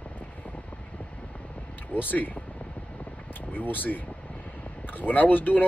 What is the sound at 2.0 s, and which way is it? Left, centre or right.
Speech, left.